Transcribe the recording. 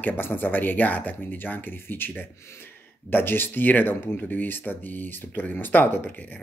Abbastanza variegata, quindi già anche difficile da gestire da un punto di vista di struttura di uno Stato, perché era